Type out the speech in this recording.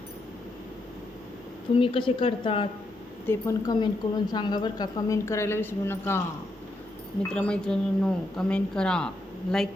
तुम्ही कसे करतात ते पण कमेंट करून सांगा बरं का. कमेंट करायला विसरू नका मित्रमैत्रिणींनो, कमेंट करा, लाईक.